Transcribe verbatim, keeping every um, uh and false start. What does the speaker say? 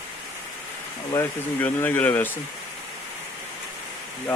Allah herkesin gönlüne göre versin.